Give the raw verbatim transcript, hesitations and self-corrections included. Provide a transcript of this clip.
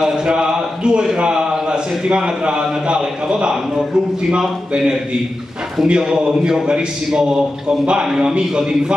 Tra due tra la settimana tra Natale e Capodanno, l'ultima venerdì. Un mio, un mio carissimo compagno, amico d'infanzia.